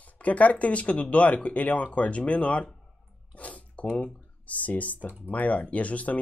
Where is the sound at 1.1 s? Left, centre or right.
Left.